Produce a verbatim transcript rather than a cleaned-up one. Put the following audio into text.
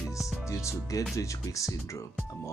Due to get-rich-quick syndrome, among.